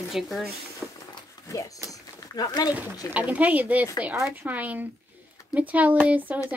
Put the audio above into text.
Jiggers. Yes. Not many jiggers. I can tell you this, they are trying Metellus, so is